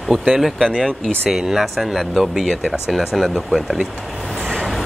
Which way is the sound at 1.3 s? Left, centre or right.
Centre.